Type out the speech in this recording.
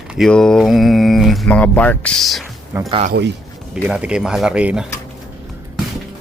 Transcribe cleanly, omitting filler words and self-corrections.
Yung mga barks ng kahoy. Bigyan natin kay Mahal na Reyna.